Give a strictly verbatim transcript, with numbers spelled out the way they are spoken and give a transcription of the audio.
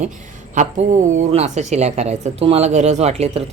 हा पूर्ण असं शिलाई करायचं. तुम्हाला गरज वाटली तर.